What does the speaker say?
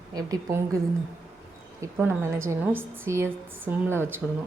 எப்படி பொங்குதுன்னு. இப்போ நம்ம என்ன செய்யணும், சிம்மில் வச்சுக்கிடணும்.